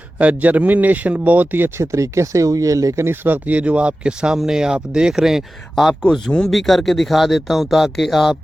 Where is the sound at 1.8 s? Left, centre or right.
Right.